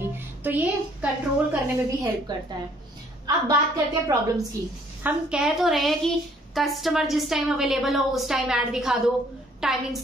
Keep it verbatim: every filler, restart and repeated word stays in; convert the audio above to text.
तो ये कंट्रोल करने में भी हेल्प करता है। अब बात करते हैं प्रॉब्लम्स की। हम कह तो रहे हैं कि कस्टमर जिस टाइम अवेलेबल हो उस टाइम ऐड दिखा दो, टाइमिंग्स।